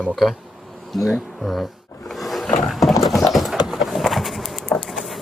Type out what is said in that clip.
Okay? Okay. All right.